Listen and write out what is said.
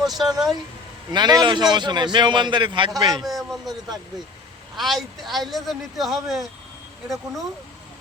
সমস্যা নাই, না নিলেও সমস্যা নাই, মেহমানদারি থাকবেই। হ্যাঁ, মেহমানদারি থাকবেই। আইলে যে নিতে হবে এটা কোনো।